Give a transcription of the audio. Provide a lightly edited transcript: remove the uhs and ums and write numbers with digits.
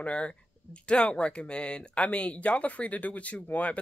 Don't recommend. I mean, y'all are free to do what you want, but